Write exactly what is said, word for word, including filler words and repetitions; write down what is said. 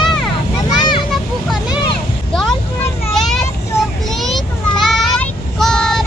Samahan niyo na po kami. Don't forget to click like, comment,